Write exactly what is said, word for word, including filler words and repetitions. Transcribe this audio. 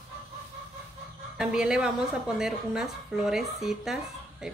También le vamos a poner unas florecitas.